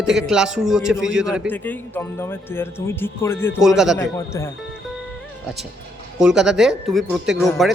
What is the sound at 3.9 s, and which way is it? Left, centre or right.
Speech, centre.